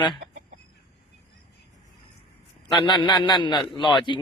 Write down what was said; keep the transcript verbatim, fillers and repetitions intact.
นะ นั่นนั่นนั่นนั่นน่ะหล่อจริง